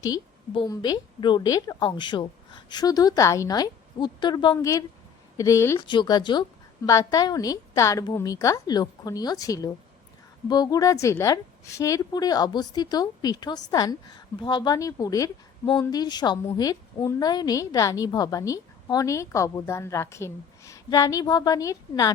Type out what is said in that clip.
বোম্বে রোডের অংশ। শুধু তাই নয়, উত্তরবঙ্গের রেল যোগাযোগ বাতায়নে তার ভূমিকা লক্ষণীয় ছিল। বগুড়া জেলার শেরপুরে অবস্থিত পীঠস্থান ভবানীপুরের মন্দিরসমূহের উন্নয়নে রানী ভবানী অনেক অবদান রাখেন। রানী ভবানীর।